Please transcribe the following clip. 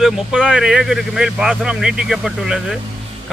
30,000 ஏக்கருக்கு மேல் பாசனம் நீட்டிக்கப்பட்டுள்ளது.